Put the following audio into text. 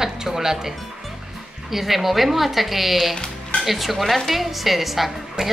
Al chocolate y removemos hasta que el chocolate se deshaga. Pues ya.